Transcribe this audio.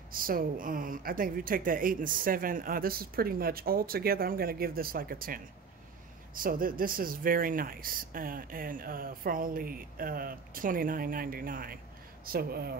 So I think if you take that 8 and 7, this is pretty much all together. I'm going to give this like a 10. So this is very nice, and for only $29.99. So.